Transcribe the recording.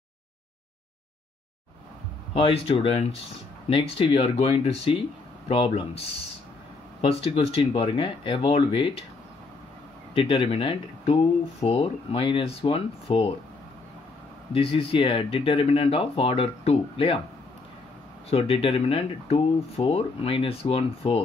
Hi students, next we are going to see problems. First question பாருங்க, evaluate determinant 2 4 minus 1 4. This is a determinant of order 2 இல்லையா? So determinant 2 4 minus 1 4.